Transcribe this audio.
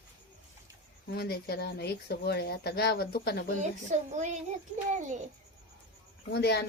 उद्याच्या राहणं 100 गोळ्या. आता गावात दुकानं बंद झाली. 100 गोळी घेतली आली. उद्या आणू.